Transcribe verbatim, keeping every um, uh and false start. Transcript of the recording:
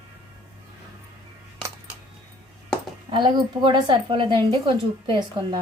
అలాగే ఉప్పు కూడా సరిపోలేదండి, కొంచెం ఉప్పు వేసుకుందాం.